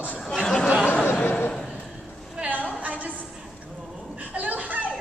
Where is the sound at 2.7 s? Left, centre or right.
Right.